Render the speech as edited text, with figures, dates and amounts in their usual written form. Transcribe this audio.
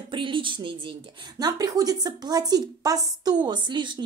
Приличные деньги. Нам приходится платить по 100 с лишним.